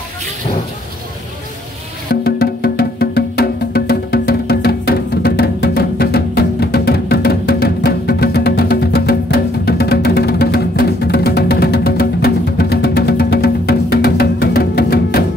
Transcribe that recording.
(no speech)